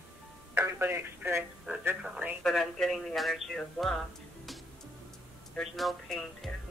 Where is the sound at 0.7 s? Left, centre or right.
Right.